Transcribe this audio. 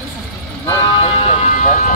Sustituyó el templo original.